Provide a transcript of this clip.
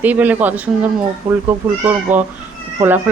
পেলে কত সুন্দর ফুলকো ফুলকো ফোলা ফোলা।